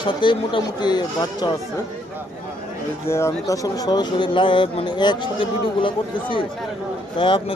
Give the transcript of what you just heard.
সাথে মোটামুটি বাচ্চা আছে। এই যে আমি তো আসলে সরাসরি মানে একসাথে ভিডিওগুলো করতেছি, তাই আপনি।